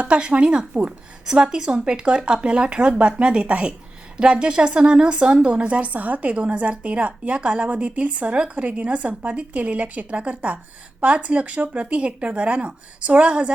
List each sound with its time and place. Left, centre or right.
0.0 s speech: right